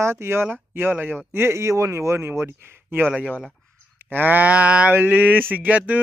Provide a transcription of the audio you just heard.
हाथ, ये वाला, ये वाला, ये वाला, ये वो नहीं, वो नहीं, वो नहीं, ये वाला, ये वाला। हाँ बोली सीख गया तू।